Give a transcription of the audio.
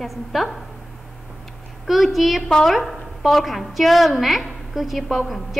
ចា សំទោស គឺជាប៉ូលខាងជើងណា គឺជាប៉ូលខាងជ